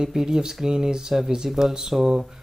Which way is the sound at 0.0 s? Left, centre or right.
Centre.